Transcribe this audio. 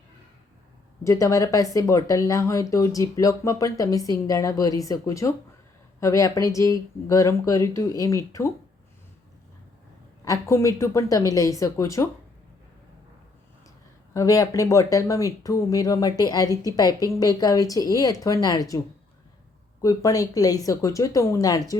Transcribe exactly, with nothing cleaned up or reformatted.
જો તમારા પાસે બોટલ ના હોય તો જીપલોકમાં પણ તમે સિંગદાણા ભરી શકો છો. હવે આપણે જે ગરમ કર્યું હતું એ મીઠું, આખું મીઠું પણ તમે લઈ શકો છો. હવે આપણે બોટલમાં મીઠું ઉમેરવા માટે આ રીતે પાઇપિંગ બેગ આવે છે એ અથવા નાળચું કોઈ પણ એક લઈ શકો છો. તો હું નાળચું.